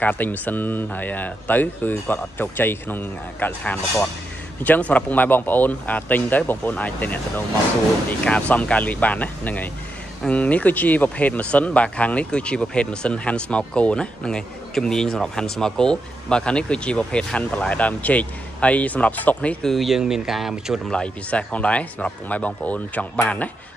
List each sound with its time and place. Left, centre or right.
0.0 s speech: left
19.6 s speech: centre
20.9 s speech: centre